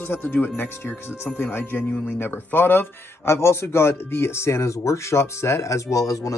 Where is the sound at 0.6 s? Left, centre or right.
Left.